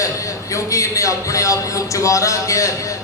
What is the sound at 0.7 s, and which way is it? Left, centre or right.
A woman's voice, left.